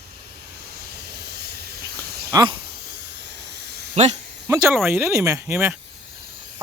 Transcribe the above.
เอา นี่มันจะลอยได้นี่แม่เห็นไหม